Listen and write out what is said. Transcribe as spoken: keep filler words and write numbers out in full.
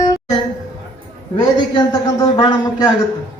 ವೇದಿಕೆ ಅಂತಕ್ಕಂಥದ್ದು ಬಹಳ ಮುಖ್ಯ ಆಗುತ್ತೆ.